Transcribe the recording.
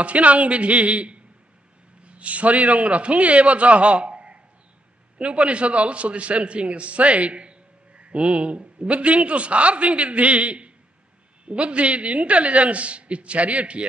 Rathinang vidhi, sarirang rathang eva jaha. In Upanishad also the same thing is said. Buddhing tu sarthing vidhi. Buddhi, the intelligence, is charioteer.